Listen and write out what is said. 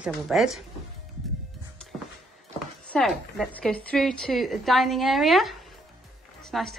Double bed. So let's go through to the dining area. It's nice to